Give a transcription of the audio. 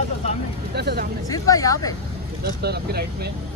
सिद्ध भाई यहाँ पे। सिद्धार्थ सर आपके राइट में।